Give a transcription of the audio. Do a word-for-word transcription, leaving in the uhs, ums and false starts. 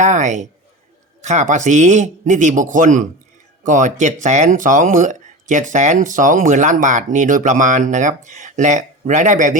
ได้ ค่าภาษีนิติบุคคล ก็เจ็ดแสนสองหมื่นเจ็ดแสนสองหมื่นล้านบาทนี่โดยประมาณนะครับ และรายได้แบบนี้